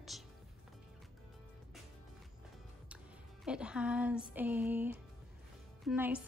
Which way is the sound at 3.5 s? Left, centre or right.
Centre.